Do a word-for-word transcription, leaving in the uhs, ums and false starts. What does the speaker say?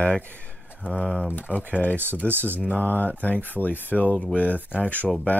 Um, okay, so this is not thankfully filled with actual batteries.